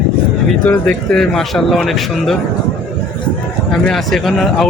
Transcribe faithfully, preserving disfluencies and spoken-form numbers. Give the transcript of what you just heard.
ভিতরে দেখতে মাশাআল্লাহ অনেক সুন্দর। আমি আছি এখন।